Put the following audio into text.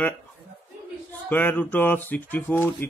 Square root of 64.